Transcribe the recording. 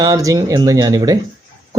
Charging എന്ന് ഞാനിവിടെ.